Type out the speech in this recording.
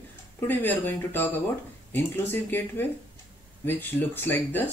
Today we are going to talk about Inclusive Gateway, which looks like this.